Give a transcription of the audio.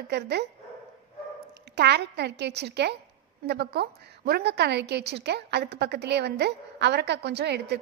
இருக்கிறது கேரட் நறுக்கி வச்சுருக்கேன். இந்த பக்கம் முருங்கைக்காய் நறுக்கி வச்சுருக்கேன். அதுக்கு பக்கத்துலேயே வந்து அவரைக்காய் கொஞ்சம் எடுத்து.